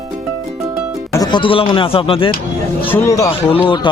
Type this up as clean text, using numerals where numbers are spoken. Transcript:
আচ্ছা, কতগুলো মনে আছে আপনাদের? 16টা। 16টা।